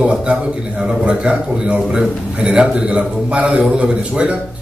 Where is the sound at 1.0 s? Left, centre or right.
Right.